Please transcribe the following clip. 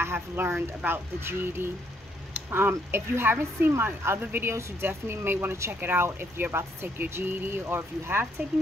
I have learned about the GED. If you haven't seen my other videos, you definitely may want to check it out if you're about to take your GED or if you have taken